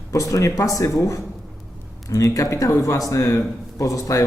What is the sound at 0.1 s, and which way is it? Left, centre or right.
A man's voice, left.